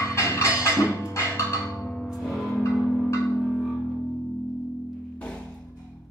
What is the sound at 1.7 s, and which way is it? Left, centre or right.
Music, centre.